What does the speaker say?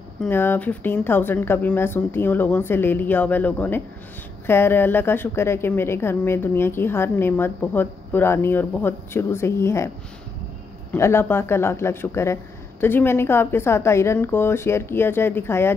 15,000 का भी मैं सुनती हूँ लोगों से ले लिया हुआ है लोगों ने। खैर अल्लाह का शुक्र है कि मेरे घर में दुनिया की हर नेमत बहुत पुरानी और बहुत शुरू से ही है, अल्लाह पाक का लाख लाख शुक्र है। तो जी मैंने कहा आपके साथ आयरन को शेयर किया जाए, दिखाया।